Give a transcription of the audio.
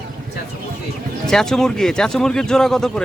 চেঁচো মুরগি। চেঁচো মুরগির জোড়া কত করে?